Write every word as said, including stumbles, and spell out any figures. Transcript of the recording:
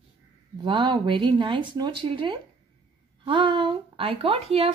Wow, very nice, no children? How I got here.